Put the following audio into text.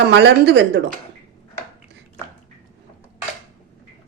மலர்ந்து வெந்துடும்.